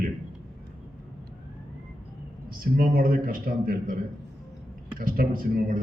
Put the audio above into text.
Cinema ಮಾಡೋದೇ ಕಷ್ಟ ಅಂತ ಹೇಳ್ತಾರೆ. ಕಷ್ಟಪಟ್ಟು ಸಿನಿಮಾ ಮಾಡಿದ್ರೆ.